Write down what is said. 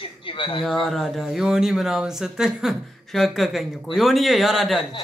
የአራዳ ዮኒ ምናምን ስትል ሸከከኝ እኮ ዮኒዬ፣ የአራዳ ልጅ።